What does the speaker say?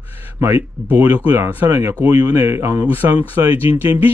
まあ、暴力団、さらにはこういうね、うさんくさい人権ビ